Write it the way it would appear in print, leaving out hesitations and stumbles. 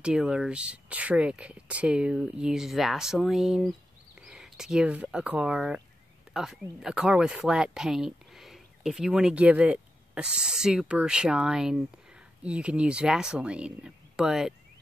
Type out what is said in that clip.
Dealer's trick to use Vaseline to give a car with flat paint. If you want to give it a super shine, you can use Vaseline, but